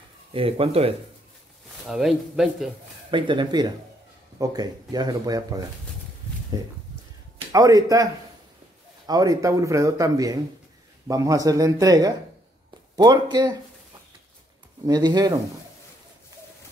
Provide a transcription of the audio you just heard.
¿Cuánto es? A 20. 20 lempiras. Ok, ya se lo voy a pagar. Sí. Ahorita, Wilfredo, también vamos a hacer la entrega porque me dijeron.